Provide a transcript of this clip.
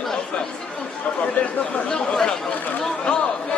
No.